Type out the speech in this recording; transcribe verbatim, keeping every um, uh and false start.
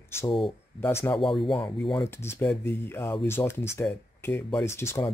So that's not what we want. We want it to display the uh, result instead, okay? But it's just gonna